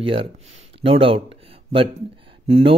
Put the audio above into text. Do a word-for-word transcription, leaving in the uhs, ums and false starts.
Year, no doubt, but no.